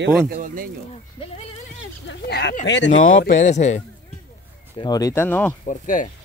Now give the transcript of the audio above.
Quedó el niño. Ah, espérese, No, espérese. Ahorita no. ¿Por qué?